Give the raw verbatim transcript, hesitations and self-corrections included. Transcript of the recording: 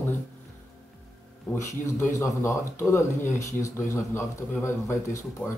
Né? O X duzentos e noventa e nove, toda a linha X duzentos e noventa e nove também vai, vai ter suporte.